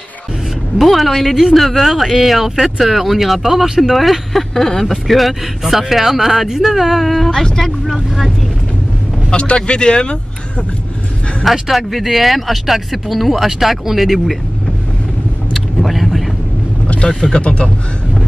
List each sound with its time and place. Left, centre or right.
0.7 s speech: centre
3.9 s speech: centre
9.3 s speech: left
11.6 s speech: centre
15.5 s vehicle: centre
17.0 s speech: left